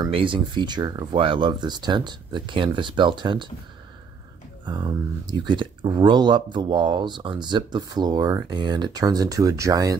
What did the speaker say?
Amazing feature of why I love this tent, the Canvas Bell Tent. You could roll up the walls, unzip the floor, and it turns into a giant